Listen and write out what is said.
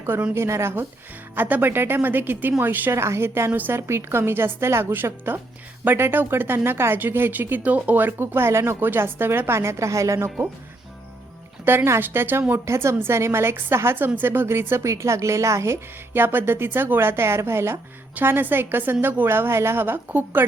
करून घेणार आहोत. आता बटाट्यामध्ये किती मॉइश्चर आहे त्यानुसार पीठ कमी जास्त लागू शकतं. बटाटा उकडताना काळजी घ्यायची की तो ओव्हरकुक व्हायला नको, जास्त वेळ पाण्यात राहायला नको. तर नाश्त्याच्या मोठ्या चमच्याने मला एक 6 चमचे भगरीचं पीठ लागलेलं आहे. या पद्धतीचा गोळा तयार व्हायला छान असा एकसंध गोळा व्हायला हवा. खूप कडक.